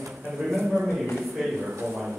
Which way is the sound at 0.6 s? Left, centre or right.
Centre.